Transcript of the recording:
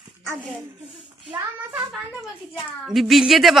Adı. Ya Masal ben de bakacağım. Bir Bilge de.